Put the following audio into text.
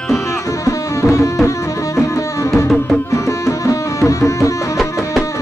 (no speech)